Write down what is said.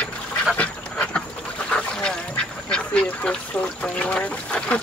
Alright, let's see if this soap thing works.